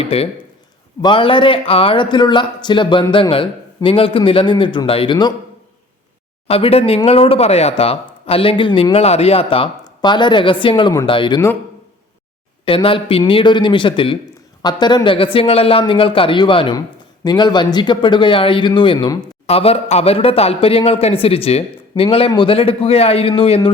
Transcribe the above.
വളരെ ആഴത്തിലുള്ള ചില ബന്ധങ്ങൾ നിങ്ങൾക്ക് നിലനിന്നിട്ടുണ്ടായിരുന്നു. അവിടെ നിങ്ങളോട് പറയാത്ത അല്ലെങ്കിൽ നിങ്ങൾ അറിയാത്ത പല രഹസ്യങ്ങളുമുണ്ടായിരുന്നു. എന്നാൽ പിന്നീടൊരു നിമിഷത്തിൽ അത്തരം രഹസ്യങ്ങളെല്ലാം നിങ്ങൾക്കറിയുവാനും നിങ്ങൾ വഞ്ചിക്കപ്പെടുകയായിരുന്നു എന്നും അവർ അവരുടെ താല്പര്യങ്ങൾക്കനുസരിച്ച് നിങ്ങളെ മുതലെടുക്കുകയായിരുന്നു എന്നുള്ള.